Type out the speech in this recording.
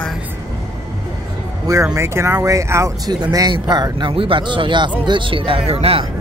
We are making our way out to the main part. Now we about to show y'all some good shit out here now.